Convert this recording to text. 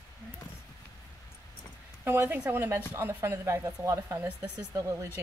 And one of the things I want to mention on the front of the bag that's a lot of fun is this is the Lily J.